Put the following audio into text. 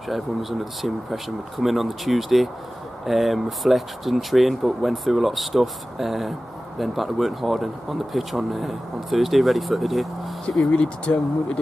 Everyone was under the same impression. We'd come in on the Tuesday, reflect, didn't train, but went through a lot of stuff. Then back to working hard and on the pitch on Thursday, ready for today. I think we really determined.